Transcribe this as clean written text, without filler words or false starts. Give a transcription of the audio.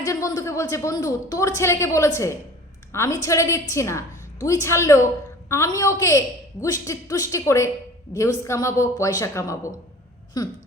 একজন বন্ধুকে বলছে, বন্ধু তোর ছেলেকে বলেছে, আমি ছেড়ে দিচ্ছি না, তুই ছাড়লেও আমি ওকে গুষ্টি তুষ্টি করে ভিউজ কামাবো, পয়সা কামাবো।